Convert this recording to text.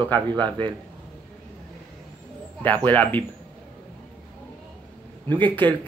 W ka viv avè l, daprè Labib. Nou gen kèlke.